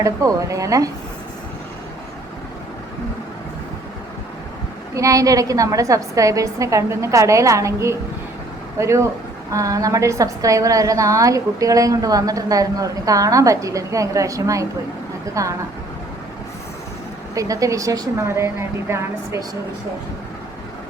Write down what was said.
അടുപ്പ് പോലെ അല്ലേ. പിന്നെ അതിന്റെ ഇടയ്ക്ക് നമ്മുടെ സബ്സ്ക്രൈബേഴ്സിനെ കണ്ടു. ഇന്ന് കടയിലാണെങ്കിൽ നമ്മുടെ ഒരു സബ്സ്ക്രൈബർ അവരുടെ 4 കുട്ടികളെയും കൊണ്ട് വന്നിട്ടുണ്ടായിരുന്നു പറഞ്ഞു. കാണാൻ പറ്റിയില്ല, എനിക്ക് ഭയങ്കര വിഷമമായിപ്പോയി. നിങ്ങൾക്ക് കാണാം. അപ്പം ഇന്നത്തെ വിശേഷം എന്ന് പറയാനായിട്ട് ഇതാണ് സ്പെഷ്യൽ വിശേഷം.